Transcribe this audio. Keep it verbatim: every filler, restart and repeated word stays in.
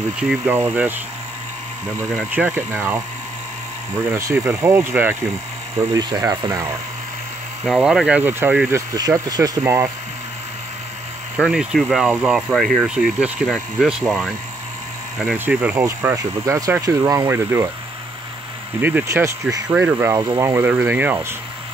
We've achieved all of this. Then we're gonna check it now. We're gonna see if it holds vacuum for at least a half an hour. Now, a lot of guys will tell you just to shut the system off, turn these two valves off right here so you disconnect this line, and then see if it holds pressure. But that's actually the wrong way to do it. You need to test your Schrader valves along with everything else.